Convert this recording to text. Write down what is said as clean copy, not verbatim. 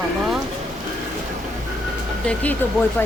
বাবা, দেখেই তো ভয় পাই।